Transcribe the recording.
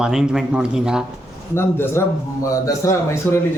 Arrangement ನೋಡ್ತಿದ್ದೀರಾ? ನಾನು ದಸರಾ ಮೈಸೂರಲ್ಲಿ.